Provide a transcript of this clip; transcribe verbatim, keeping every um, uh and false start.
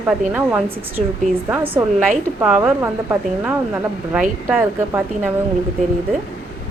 பார்த்தீங்கன்னா one sixty rupees தான். So light power வந்து பார்த்திங்கன்னா நல்லா பிரைட்டாக இருக்குது. பார்த்தீங்கன்னாவே உங்களுக்கு தெரியுது.